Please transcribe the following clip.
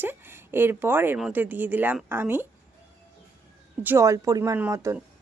এরপর এর মধ্যে দিয়ে দিলাম আমি জল পরিমাণ মতন।